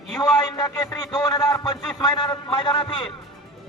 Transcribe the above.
युवा हिंद केसरी 2025 मैदानातील.